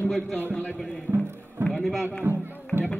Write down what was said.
भएको छ, उहाँलाई पनि धन्यवाद। ज्ञापन।